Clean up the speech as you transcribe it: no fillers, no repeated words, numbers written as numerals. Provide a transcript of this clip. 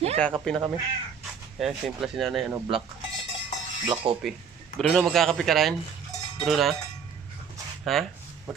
Magkakape na kami. Ayan, simple si nanay, ano, black. Black coffee. Bruno, magkakape ka rin? Bruno? Ha?